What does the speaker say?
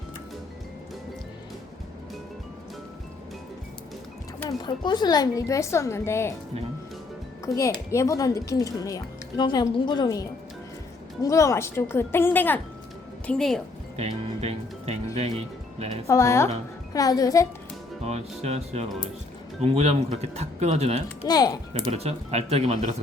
저번에 벌꿀 슬라임 리뷰했었는데 네. 그게 얘보단 느낌이 좋네요. 이건 그냥 문구점이에요. 문구점 아시죠? 그 땡땡한 땡땡이요. 땡땡 땡땡이 봐봐요. 레스토랑. 하나, 둘, 셋. 어샤샤 어샤. 문구점은 그렇게 탁 끊어지나요? 네. 왜 그렇죠? 알짜게 만들어서.